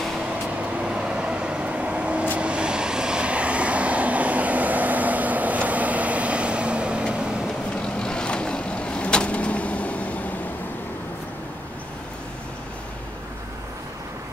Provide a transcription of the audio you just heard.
(no speech)